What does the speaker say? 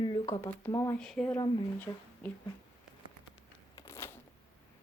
Kapattım ama işe yaramayacak gibi.